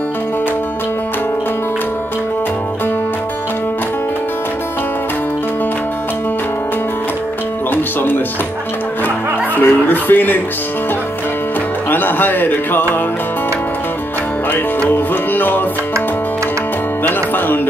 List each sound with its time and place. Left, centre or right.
7.7 s music: left
9.6 s a sound: left
11.9 s speech: left
14.5 s music: left